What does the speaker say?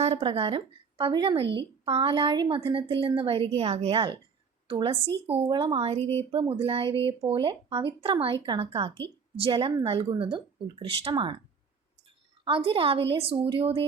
പ്രകാരം പവിഴമല്ലി പാലാഴി മഥനത്തിൽ നിന്ന് വരികയാകയാൽ തുളസി, കൂവളം, ആര്യവേപ്പ് മുതലായവയെപ്പോലെ പവിത്രമായി കണക്കാക്കി ജലം നൽകുന്നതും ഉത്കൃഷ്ടമാണ്. അതിരാവിലെ സൂര്യോദയ.